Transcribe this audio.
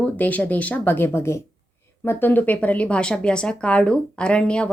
ದೇಶ ದೇಶ ಬಗೆ ಬಗೆ. ಮತ್ತೊಂದು ಪೇಪರಲ್ಲಿ ಭಾಷಾಭ್ಯಾಸ, ಕಾಡು, ಅರಣ್ಯ.